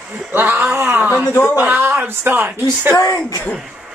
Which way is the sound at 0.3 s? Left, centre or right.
Right.